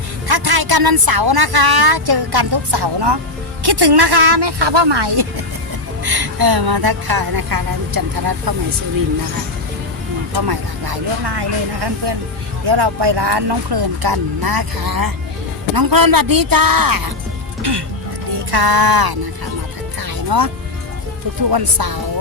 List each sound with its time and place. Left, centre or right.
0.3 s speech: right
10.3 s speech: right
17.6 s speech: right
20.0 s music: right
21.5 s speech: right